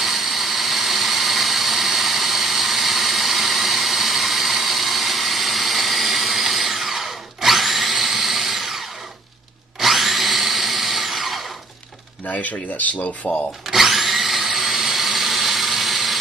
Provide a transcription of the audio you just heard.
Now you start to get that slow fall.